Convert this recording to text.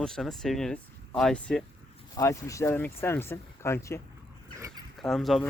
Olursanız seviniriz. Aysi. Aysi, bir şeyler demek ister misin kanki? Kanalımıza abone